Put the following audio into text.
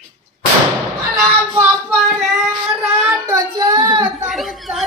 અરે બાપા રે, રાત છે તારું.